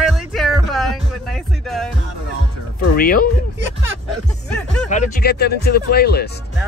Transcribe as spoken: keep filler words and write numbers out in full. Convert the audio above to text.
Slightly terrifying, but nicely done. Not at all terrifying. For real? Yes. How did you get that into the playlist?